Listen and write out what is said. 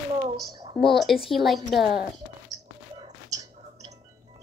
No. Well, is he like the...